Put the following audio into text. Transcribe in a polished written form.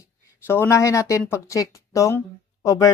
So unahin natin pag-check tong.